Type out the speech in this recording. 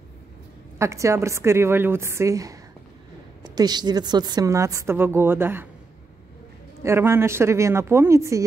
Октябрьской революции 1917 года. Эрмана Шервина, помните,